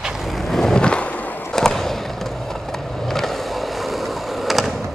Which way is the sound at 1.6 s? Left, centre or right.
Centre.